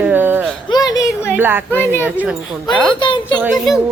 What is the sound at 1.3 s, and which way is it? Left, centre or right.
Speech, centre.